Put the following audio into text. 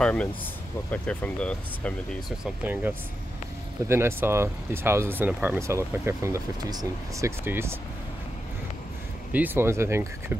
Apartments look like they're from the 70s or something, I guess. But then I saw these houses and apartments that look like they're from the 50s and 60s. These ones, I think, could